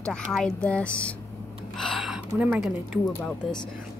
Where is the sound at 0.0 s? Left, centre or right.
Centre.